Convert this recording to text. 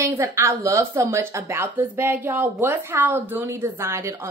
Things that I love so much about this bag, y'all, was how Dooney designed it on